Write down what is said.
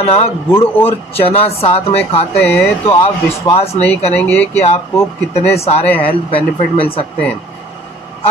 गुड़ और चना साथ में खाते हैं तो आप विश्वास नहीं करेंगे कि आपको कितने सारे हेल्थ बेनिफिट मिल सकते हैं।